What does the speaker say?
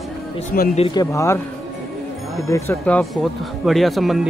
इस मंदिर के बाहर ये देख सकते हो आप, बहुत बढ़िया सा मंदिर।